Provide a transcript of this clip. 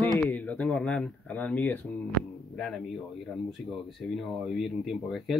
Sí, lo tengo a Hernán. Hernán Míguez, un gran amigo y gran músico que se vino a vivir un tiempo a Esquel.